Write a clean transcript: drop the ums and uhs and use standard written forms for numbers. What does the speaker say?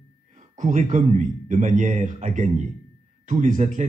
Courez comme lui, de manière à gagner. Tous les athlètes.